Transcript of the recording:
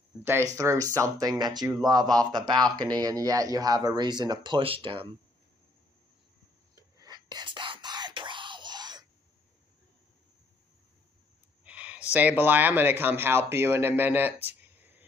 They threw something that you love off the balcony and yet you have a reason to push them. That's not my problem. Sableye, I'm gonna come help you in a minute.